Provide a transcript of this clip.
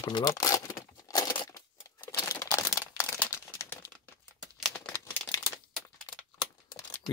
Open it up.